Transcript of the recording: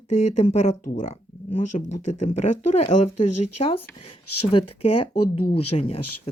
Температура. Може бути температура, але в той же час швидке одужання.